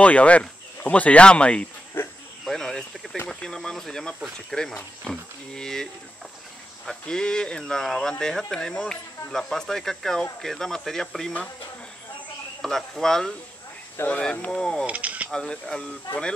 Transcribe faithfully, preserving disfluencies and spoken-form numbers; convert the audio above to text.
Hoy, a ver, ¿cómo se llama? Y... Bueno, este que tengo aquí en la mano se llama ponche crema. Y aquí en la bandeja tenemos la pasta de cacao, que es la materia prima, la cual podemos, al, al ponerla